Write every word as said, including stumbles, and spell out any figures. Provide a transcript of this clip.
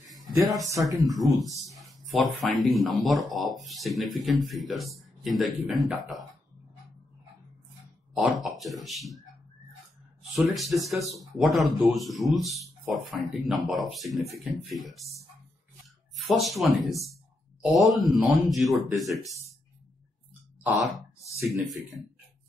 There are certain rules for finding number of significant figures in the given data or observation. So let's discuss what are those rules for finding number of significant figures. First one is all non-zero digits are significant.